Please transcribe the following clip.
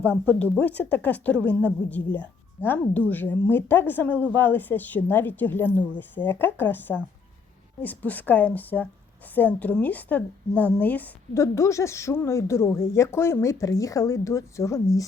Вам подобається така старовинна будівля? Нам дуже. Ми так замилувалися, що навіть оглянулися. Яка краса! Ми спускаємося з центру міста на низ до дуже шумної дороги, якою ми приїхали до цього міста.